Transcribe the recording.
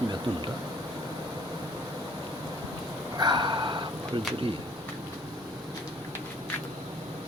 몇 둔다. 아, 벌들이.